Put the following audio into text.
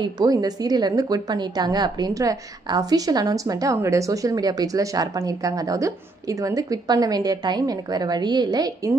இப்போது இந்த சீரியல்லேருந்து குவிட் பண்ணிட்டாங்க அப்படின்ற அஃபிஷியல் அனௌன்ஸ்மெண்ட்டை அவங்களோட சோஷியல் மீடியா பேஜில் ஷேர் பண்ணியிருக்காங்க. அதாவது இது வந்து குவிட் பண்ண வேண்டிய டைம், எனக்கு வேறு வழியே இல்லை.